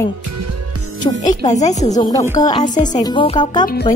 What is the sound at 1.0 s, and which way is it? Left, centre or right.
Speech, centre.